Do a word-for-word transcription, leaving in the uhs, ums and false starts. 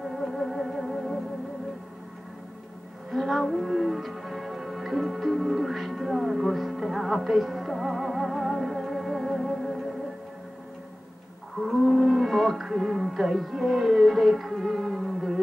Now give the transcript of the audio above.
Să-l aud cântându-și dragostea pe soare, cum o cântă el de când.